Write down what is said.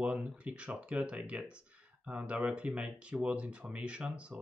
One click shortcut, I get directly my keywords information. So